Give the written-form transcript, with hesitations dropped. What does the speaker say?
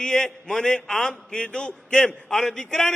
મને આમ કીધું કેમ? અને દીકરાને.